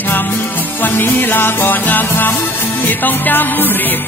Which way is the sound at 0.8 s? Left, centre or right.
Left.